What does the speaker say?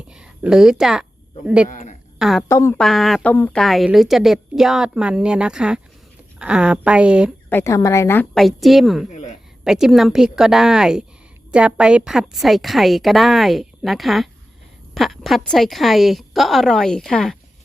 หรือจะเด็ด ต้มปลาต้มไก่ หรือจะเด็ดยอดมันเนี่ยนะคะ ไปทำอะไรนะ ไปจิ้ม นี่แหละ ไปจิ้มน้ำพริกก็ได้ จะไปผัดใส่ไข่ก็ได้นะคะ ผัดใส่ไข่ก็อร่อยค่ะ